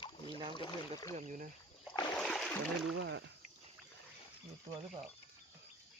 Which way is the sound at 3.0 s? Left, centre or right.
Right.